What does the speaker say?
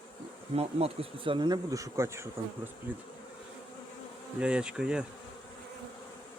Матку спеціально не буду шукати, що там розплід. Яєчко є.